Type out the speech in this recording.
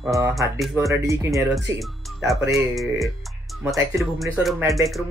Hard disc ବଗେରା ଟିକେ କିଣିବାର ଅଛି। ତାପରେ ମୋତେ ଆକ୍ଚୁଆଲି ଭୁବନେଶ୍ୱର ମ୍ୟାଡ୍ ବ୍ୟାକ୍ରୁ।